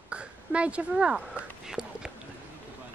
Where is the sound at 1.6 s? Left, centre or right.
Centre.